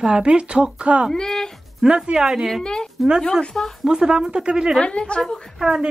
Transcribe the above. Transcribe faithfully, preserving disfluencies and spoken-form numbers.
Süper bir toka. Ne? Nasıl yani? Ne? Nasıl? Yoksa? Musa, ben bunu takabilirim. Anne çabuk. Hemen.